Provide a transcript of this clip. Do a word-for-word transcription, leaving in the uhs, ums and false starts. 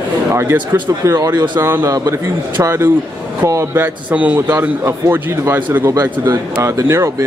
I guess crystal clear audio sound, uh, but if you try to call back to someone without a four G device, it'll go back to the, uh, the narrow band.